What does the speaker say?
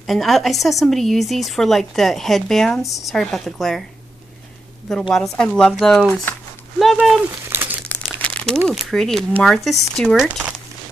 And I saw somebody use these for like the headbands. Sorry about the glare. Little bottles. I love those. Love them. Ooh, pretty. Martha Stewart.